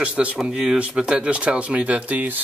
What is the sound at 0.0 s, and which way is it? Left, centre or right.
Speech, right.